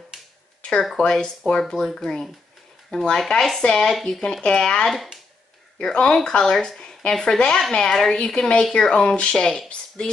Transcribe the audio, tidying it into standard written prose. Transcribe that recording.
turquoise, or blue-green. And like I said, you can add your own colors, and for that matter, you can make your own shapes.